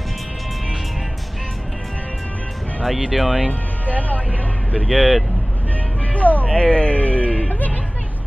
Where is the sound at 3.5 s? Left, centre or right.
Left.